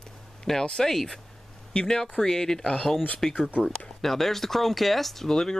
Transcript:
Now save. You've now created a home speaker group. Now there's the Chromecast, the living